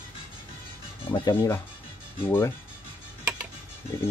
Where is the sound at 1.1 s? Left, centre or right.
Centre.